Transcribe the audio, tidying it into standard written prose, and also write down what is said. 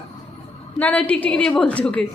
না না, টিকটিকি দিয়ে বলছে ওকে।